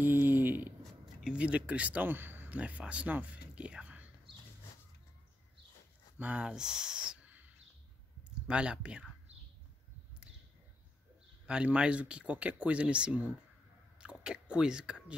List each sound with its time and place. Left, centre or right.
0.0 s a sound: right
1.0 s speech: centre
6.1 s speech: centre
11.4 s speech: centre